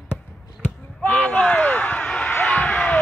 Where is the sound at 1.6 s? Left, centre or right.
Left.